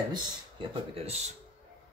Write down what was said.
Servis yapabiliriz.